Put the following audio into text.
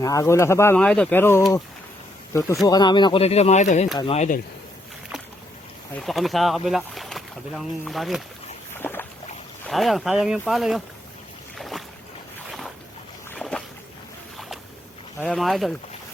Naagaw lang sa bahay mga idol, pero tutusukan namin ng kuryente mga idol. Eh. Mga idol. Ito kami sa kabila, kabilang barrio. Sayang, sayang yung palay oh. Kaya mga idol.